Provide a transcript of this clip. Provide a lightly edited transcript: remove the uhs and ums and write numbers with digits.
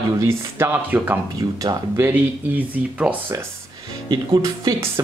You restart your computer. Very easy process. It could fix.